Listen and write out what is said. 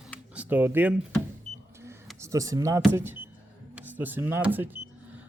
101, 117, 117.